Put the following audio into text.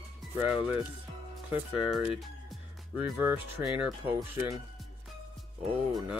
Growlithe, Clefairy, Reverse Trainer Potion. Oh, nice.